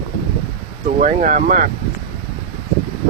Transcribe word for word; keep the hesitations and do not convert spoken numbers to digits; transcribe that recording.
สวยงามมาก